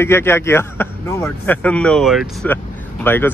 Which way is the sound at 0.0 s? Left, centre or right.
Centre.